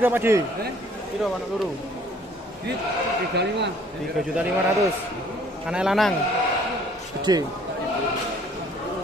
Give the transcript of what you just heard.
Piro, Pak De? Piro anak loro? 35. 3.500.000. Anak lanang. Gede.